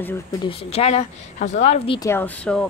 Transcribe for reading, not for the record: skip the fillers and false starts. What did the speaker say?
It was produced in China, has a lot of details, so